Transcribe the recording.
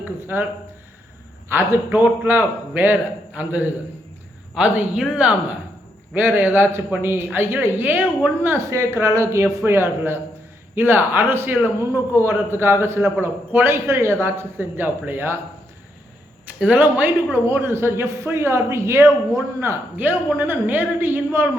இருக்குது சார். அது டோட்டலாக வேறு அந்த இது. அது இல்லாமல் வேறு ஏதாச்சும் பண்ணி, அது இல்லை ஏன் ஒன்றா சேர்க்குற அளவுக்கு எஃப்ஐஆரில் இல்லை அரசியலில் முன்னுக்கு வர்றதுக்காக சில பல கொலைகள் ஏதாச்சும் செஞ்சாப்புலையா? இதெல்லாம் மைண்டுக்குள்ளே ஓடுது சார். எஃப்ஐஆர் ஏ ஒன்னா, ஏ ஒன்றுனா நேரடி இன்வால்வ்மெண்ட்.